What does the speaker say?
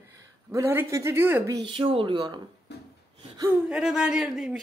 Böyle hareket ediyor ya, bir şey oluyorum. Her an her yerdeymiş.